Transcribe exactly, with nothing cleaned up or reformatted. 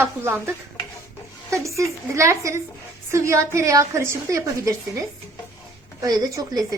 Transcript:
Kullandık. Tabi siz dilerseniz sıvı yağ tereyağı karışımı da yapabilirsiniz. Öyle de çok lezzetli.